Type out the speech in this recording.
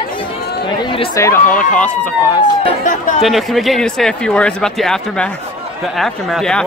Can I get you to say the Holocaust was a farce? Daniel, can we get you to say a few words about the aftermath? The aftermath? The